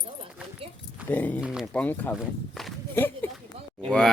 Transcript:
ભેંને પંખા ભાઈ. વાહ.